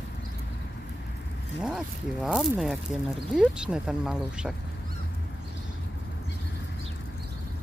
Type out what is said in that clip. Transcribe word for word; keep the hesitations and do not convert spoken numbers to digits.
Jaki ładny, jaki energiczny ten maluszek.